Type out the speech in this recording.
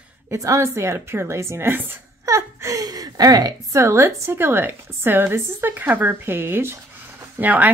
It's honestly out of pure laziness. All right, so let's take a look. So this is the cover page. Now I